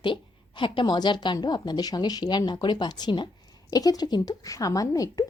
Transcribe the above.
একটা মজার কাণ্ড আপনাদের সঙ্গে শেয়ার না করে পাচ্ছি না। এক্ষেত্রে কিন্তু সামান্য একটু